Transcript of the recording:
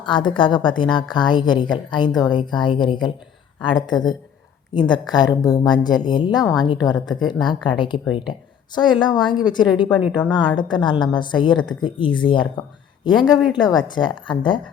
அதுக்காக பார்த்திங்கன்னா காய்கறிகள், 5 வகை காய்கறிகள், அடுத்தது இந்த கரும்பு, மஞ்சள் எல்லாம் வாங்கிட்டு வரத்துக்கு நான் கடைக்கு போயிட்டேன். ஸோ எல்லாம் வாங்கி வச்சு ரெடி பண்ணிட்டோன்னா அடுத்த நாள் நம்ம செய்கிறதுக்கு ஈஸியாக இருக்கும். எங்கள் வீட்டில் வச்ச அந்த